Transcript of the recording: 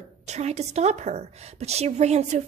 Tried to stop her, but she ran so